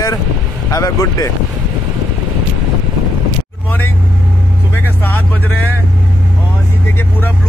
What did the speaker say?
Have a good day. Good morning. सुबह के 7 बज रहे हैं और ये देखिए पूरा ब्लू।